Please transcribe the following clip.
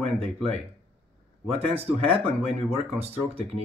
When they play. What tends to happen when we work on stroke technique?